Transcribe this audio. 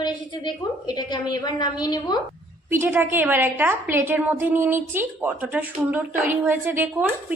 এসেছে দেখুন, এটাকে আমি এবার নামিয়ে নেব। পিঠেটাকে এবার একটা প্লেটের মধ্যে নিয়ে নিচ্ছি। কতটা সুন্দর তৈরি হয়েছে দেখুন।